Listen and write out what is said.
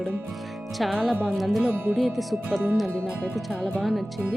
చాలా బాగుంది. అందులో గుడి అయితే సూపర్ ఉందండి, నాకైతే చాలా బాగా నచ్చింది.